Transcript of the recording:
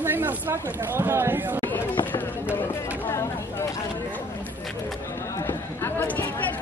Ima u svakoj.